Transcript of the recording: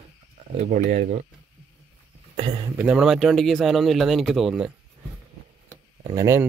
അത് പൊളിയായിരുന്നു. പിന്നെ നമ്മുടെ മറ്റു വണ്ടിക്ക് ഈ സാധനമൊന്നും ഇല്ലെന്ന് എനിക്ക് തോന്നുന്നത്. അങ്ങനെ.